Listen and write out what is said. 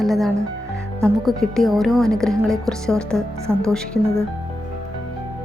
നല്ലതാണ് നമുക്ക് കിട്ടിയ ഓരോ അനുഗ്രഹങ്ങളെക്കുറിച്ച് ഓർത്ത് സന്തോഷിക്കുന്നത്.